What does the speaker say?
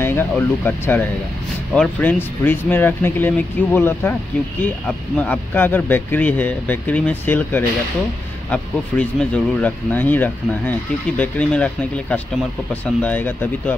आएगा और लुक अच्छा रहेगा। और फ्रेंड्स, फ्रिज में रखने के लिए मैं क्यों बोला था, क्योंकि आपका अगर बेकरी है, बेकरी में सेल करेगा तो आपको फ्रिज में ज़रूर रखना ही रखना है, क्योंकि बेकरी में रखने के लिए कस्टमर को पसंद आएगा तभी तो।